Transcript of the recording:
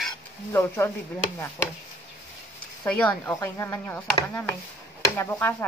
Lotion, bibilhan niya ako. So, yun, okay naman yung usapan namin. Kinabukasan,